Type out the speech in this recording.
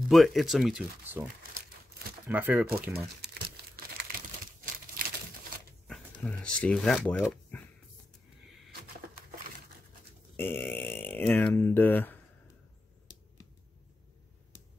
But it's a Mewtwo, so my favorite Pokemon. Sleeve that boy up. And